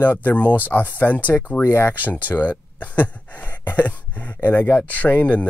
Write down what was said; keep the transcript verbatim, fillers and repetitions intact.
Out their most authentic reaction to it. and, and I got trained in